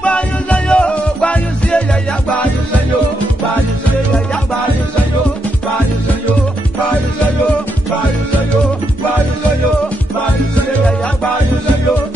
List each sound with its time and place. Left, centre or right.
0.0 s music: left